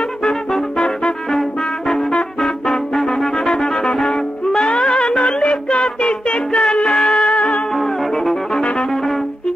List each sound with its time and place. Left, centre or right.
0.7 s brass instrument: left
2.4 s music: centre
5.2 s music: left
7.0 s music: centre
7.2 s music: left
7.7 s music: centre
8.9 s brass instrument: centre